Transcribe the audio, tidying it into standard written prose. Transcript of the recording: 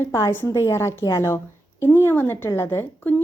പായസം തയ്യാറാക്കിയാലോ? ഇന്ന് ഞാൻ വന്നിട്ടുള്ളത് കുഞ്ഞു